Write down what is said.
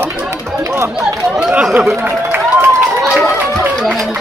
I want to tell you.